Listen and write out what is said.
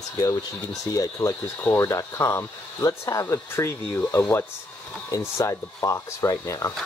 Ago, which you can see at collectorscorps.com. Let's have a preview of what's inside the box right now.